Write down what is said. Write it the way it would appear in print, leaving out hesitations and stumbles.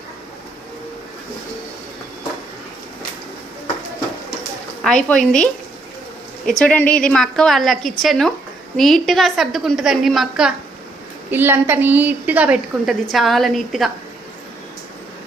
అయిపోయింది. ఇది చూడండి, ఇది మా అక్క వాళ్ళ కిచెను. నీట్గా సర్దుకుంటుందండి మా అక్క. ఇల్లంతా నీట్గా పెట్టుకుంటుంది, చాలా నీట్గా.